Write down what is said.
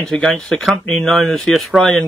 Against the company known as the Australian